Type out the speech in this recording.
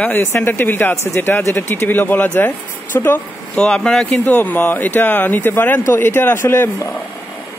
Centre টেবিলটা আছে, যেটা টি টেবিলও বলা যায়, ছোট। তো আপনারা কিন্তু এটা নিতে পারেন। তো এটার আসলে